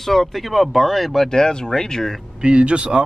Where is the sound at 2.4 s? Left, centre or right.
Right.